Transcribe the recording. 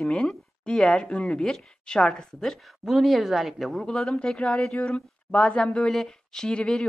Diğer ünlü bir şarkısıdır. Bunu niye özellikle vurguladım? Tekrar ediyorum. Bazen böyle şiiri veriyor.